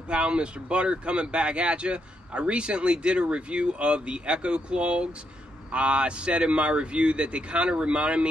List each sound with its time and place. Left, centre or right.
0.1 s speech: right